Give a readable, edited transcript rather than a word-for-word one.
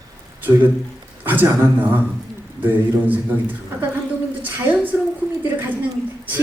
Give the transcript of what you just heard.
저희가 하지 않았나, 네, 이런 생각이 들어요. 아까 감독님도 자연스러운 코미디를 가장.